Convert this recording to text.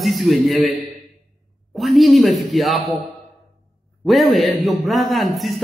Sisi wenyewe. Kwa nini imefikia hapo? Wewe ndio brother and sister.